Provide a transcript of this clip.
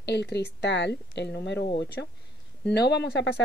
El cristal, el número 8. No vamos a pasar.